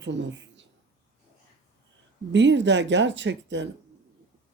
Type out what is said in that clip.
Bir de gerçekten.